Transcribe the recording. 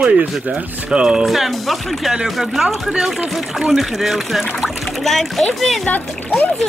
Mooi is het, hè? Zo. Sam, wat vond jij leuk? Het blauwe gedeelte of het groene gedeelte? Maar ik vind dat onze